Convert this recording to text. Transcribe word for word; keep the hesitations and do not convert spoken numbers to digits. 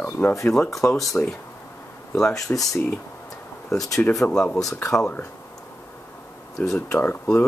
Now if you look closely, you'll actually see there's two different levels of color. There's a dark blue.